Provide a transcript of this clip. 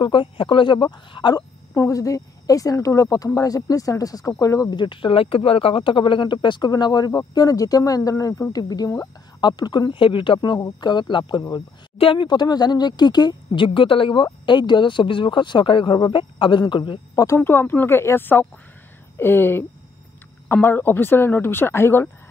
শেষলৈ চাব। আৰু আপোনালোকে যদি এই চেনেলটোলৈ প্ৰথমবাৰ আহিছে, প্লিজ চেনেলটো ছাবস্ক্ৰাইব কৰি ল'ব, ভিডিঅ'টো এটা লাইক কৰিব আৰু কাষত থকা বেল আইকনটো প্ৰেছ কৰিব নাপাহৰিব, কিয়নো যেতিয়া মই এনেধৰণৰ ইনফৰ্মেটিভ ভিডিঅ' মই আপলোড কৰিম, সেই ভিডিঅ'টো আপোনালোকে আগত লাভ কৰিব পাৰিব। এতিয়া আমি প্ৰথমে জানিম যে কি কি যোগ্যতা লাগিব এই 2024 বৰ্ষত চৰকাৰী ঘৰৰ বাবে আবেদন কৰিবলৈ। প্ৰথমটো আপোনালোকে ইয়াত চাওক, এই আমাৰ অফিচিয়েল নটিফিকেশ্যন আহি গ'ল।